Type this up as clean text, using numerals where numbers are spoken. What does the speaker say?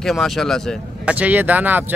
माशाल्लाह से। अच्छा ये दाना आप।